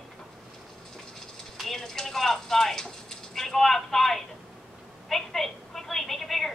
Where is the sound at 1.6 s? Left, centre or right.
Centre.